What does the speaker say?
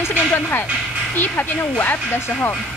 设定状态，第一排变成5F 的时候。